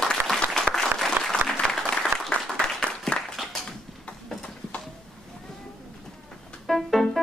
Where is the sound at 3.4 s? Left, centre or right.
Centre.